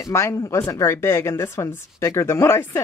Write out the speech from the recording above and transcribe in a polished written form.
Mine wasn't very big, and this one's bigger than what I sent.